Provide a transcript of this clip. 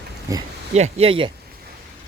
예.